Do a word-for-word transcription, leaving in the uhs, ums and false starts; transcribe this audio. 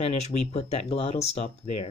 Spanish, we put that glottal stop there.